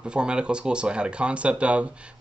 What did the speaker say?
before medical school, so I had a concept of.